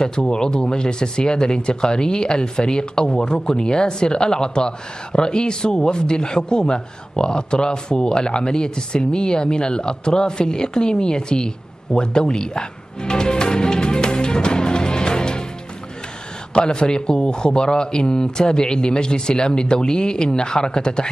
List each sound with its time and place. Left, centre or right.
0.0 s speech: left
16.5 s speech: left